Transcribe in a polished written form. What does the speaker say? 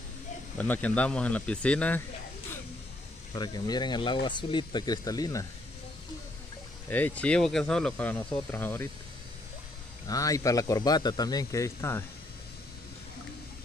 Bueno, aquí andamos en la piscina para que miren el agua azulita, cristalina. Ey, chivo que solo para nosotros ahorita. Ah, y para la corbata también, que ahí está.